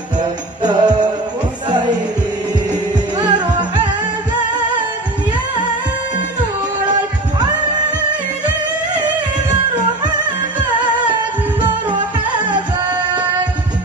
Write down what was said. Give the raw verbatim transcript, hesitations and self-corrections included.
جد الحسين. مرحبا يا نور العين، مرحبا مرحبا.